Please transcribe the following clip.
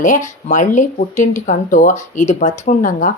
మళ్ళీ పుట్టింటికంటూ ఇది బతికుండగా.